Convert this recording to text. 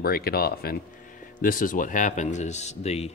Break it off. And this is what happens is the